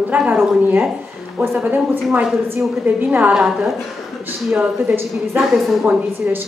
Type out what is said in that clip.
Întreaga Românie. O să vedem puțin mai târziu cât de bine arată și cât de civilizate sunt condițiile și